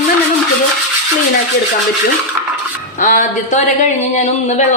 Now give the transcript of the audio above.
തന്നെ നമുക്കിത് ക്ലീനാക്കി എടുക്കാൻ പറ്റും. ആദ്യത്തെ ഒര കഴിഞ്ഞ് ഞാനൊന്ന് വെള്ളം